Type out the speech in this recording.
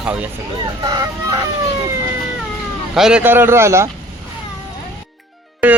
खाऊया सगळं. काय रे, काय रडू राहिला?